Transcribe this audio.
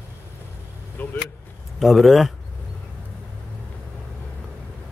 Dobry. Dobry.